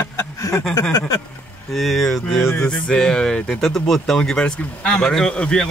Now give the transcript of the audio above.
Meu Deus do céu, velho. Tem tanto botão que parece que... Ah, mas eu vi agora.